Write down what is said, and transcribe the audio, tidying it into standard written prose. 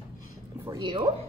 For you.